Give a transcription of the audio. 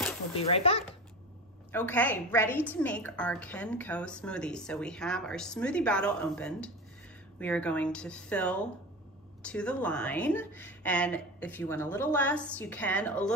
We'll be right back. Okay, ready to make our Kencko smoothie. So we have our smoothie bottle opened. We are going to fill to the line, and if you want a little less, you can.